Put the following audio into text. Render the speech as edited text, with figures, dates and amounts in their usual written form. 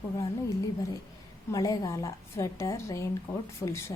ಇಲ್ಲಿ ಬರೆ. ಮಳೆಗಾಲ: sweater, rain coat, full shirt.